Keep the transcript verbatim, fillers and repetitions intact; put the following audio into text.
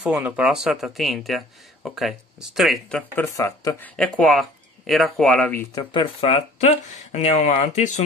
Fondo, però state attenti, eh. Ok, stretto, perfetto. E qua, era qua la vita, perfetto. Andiamo avanti. Su.